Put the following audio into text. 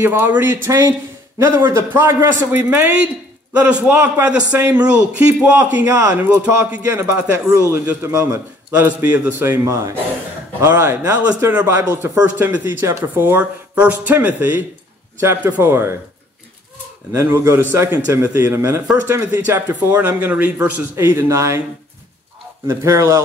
Have already attained. In other words, the progress that we've made, let us walk by the same rule. Keep walking on. And we'll talk again about that rule in just a moment. Let us be of the same mind. All right, now let's turn our Bible to 1 Timothy chapter 4. 1 Timothy chapter 4. And then we'll go to 2 Timothy in a minute. 1 Timothy chapter 4, and I'm going to read verses 8 and 9 and the parallel.